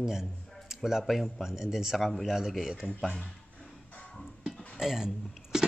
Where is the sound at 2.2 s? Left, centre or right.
Centre.